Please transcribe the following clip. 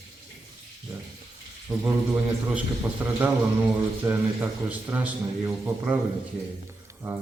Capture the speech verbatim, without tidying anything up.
Да. Оборудовання трошки пострадало, але це не також страшно, його поправлять. А.